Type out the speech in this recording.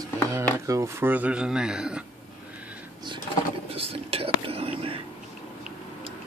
Gotta go further than that. Let's see if I can get this thing tapped down in there.